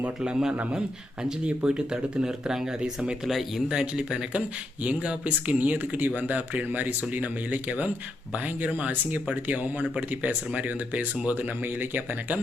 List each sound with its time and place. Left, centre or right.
0.0 s speech: centre
3.2 s speech: centre
3.7 s speech: centre; by 12.4 s right